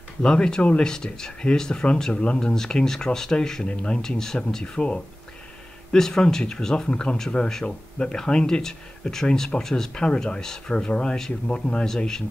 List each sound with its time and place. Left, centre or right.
0.2 s speech: centre
2.5 s speech: centre
4.0 s speech: centre
5.9 s speech: centre